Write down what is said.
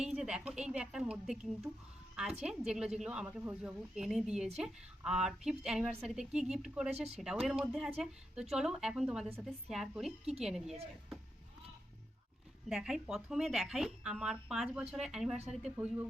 এই যে দেখো, এই ব্যাগটার মধ্যে কিন্তু আছে যেগুলো যেগুলো আমাকে ফৌজিবাবু এনে দিয়েছে, আর 5th অ্যানিভার্সারিতে কি গিফট করেছে সেটাও এর মধ্যে আছে। তো চলো এখন তোমাদের সাথে শেয়ার করি কি কি এনে দিয়েছে। দেখাই, প্রথমে দেখাই আমার 5 বছরের অ্যানিভার্সারিতে ফৌজিবাবু।